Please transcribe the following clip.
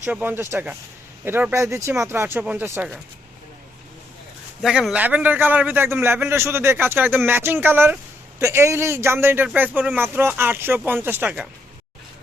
850 টাকা। এটার প্রাইস দিচ্ছি মাত্র 850 টাকা। দেখেন, ল্যাভেন্ডার কালারের ভিতরে একদম ল্যাভেন্ডার সুতো দিয়ে কাজ করা, একদম ম্যাচিং কালার। তো এই জামদানিটার প্রাইস পড়বে মাত্র 850 টাকা।